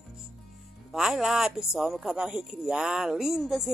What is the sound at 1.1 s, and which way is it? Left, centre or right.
A woman's voice, centre.